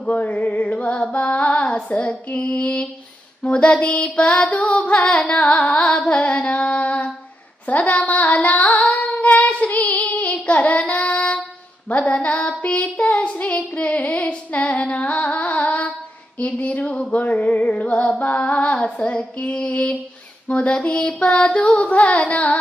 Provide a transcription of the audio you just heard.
ಗೊಳ್ವ ಬಾಸಕಿ ಮುದದೀಪದು ಭನಾಭನ ಸದಮಲಾಂಗ ಶ್ರೀಕರನ ಮದನ ಪೀತ ಶ್ರೀಕೃಷ್ಣನ ಇದಿರುಗೊಳ್ವ ಬಾಸಕಿ ಮುದದೀಪದು ಭನ.